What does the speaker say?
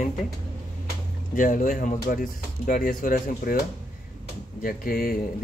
Ya lo dejamos varias horas en prueba, ya que